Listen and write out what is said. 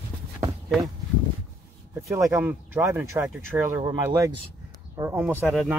Okay. I feel like I'm driving a tractor trailer where my legs are almost at a